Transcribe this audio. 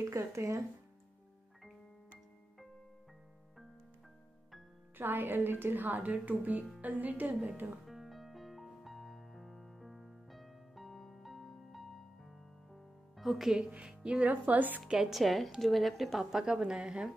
करते हैं। Try a little harder to be a little better. Okay, ये मेरा फर्स्ट स्केच है जो मैंने अपने पापा का बनाया है।